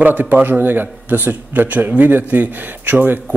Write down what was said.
Obrati pažnju na njega, da će vidjeti čovjek.